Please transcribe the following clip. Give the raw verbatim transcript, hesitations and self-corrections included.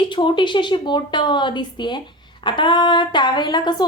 छोटीशी अशी बोट दिसतीये. आता त्यावेळेला कसं.